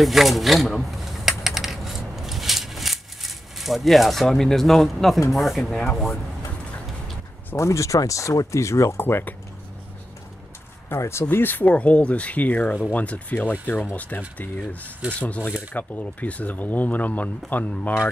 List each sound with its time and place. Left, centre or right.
0.0 s typing: centre
5.3 s speech: centre
7.5 s speech: left
11.0 s speech: left
11.2 s speech: left